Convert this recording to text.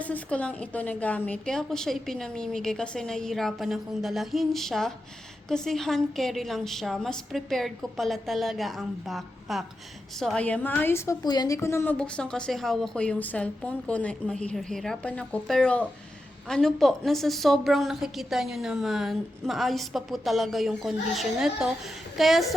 Beses ko lang ito nagamit. Kaya ko siya ipinamimigay kasi nahihirapan akong dalahin siya. Kasi hand carry lang siya. Mas prepared ko pala talaga ang backpack. So, ayan. Maayos pa po yan. Hindi ko na mabuksan kasi hawak ko yung cellphone ko na mahihirapan ako. Pero, ano po, nasa sobrang nakikita nyo naman, maayos pa po talaga yung condition na to. Kaya